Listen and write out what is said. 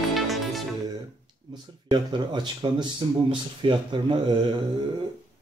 Mısır fiyatları açıklandı. Sizin bu mısır fiyatlarına